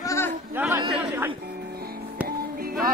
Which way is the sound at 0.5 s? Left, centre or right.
Centre.